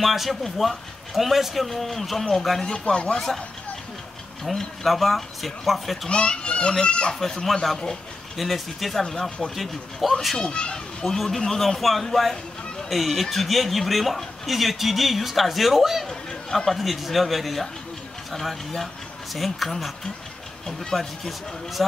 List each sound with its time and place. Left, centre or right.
0.0 s speech: centre
2.6 s a child's voice: left
4.6 s speech: centre
6.0 s a child's voice: left
8.4 s speech: centre
10.3 s a child's voice: left
11.1 s a man's voice: centre
16.1 s speech: centre
20.6 s a man's voice: centre